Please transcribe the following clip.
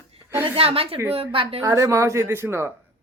তাহলে যা মানুষের বার্থডে। আরে মাউসি, এদিকে শোনো।